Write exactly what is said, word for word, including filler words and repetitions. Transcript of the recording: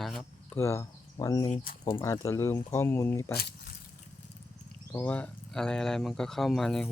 ครับเผื่อวันหนึ่งผมอาจจะลืมข้อมูลนี้ไป เพราะว่าอะไรๆมันก็เข้ามาใน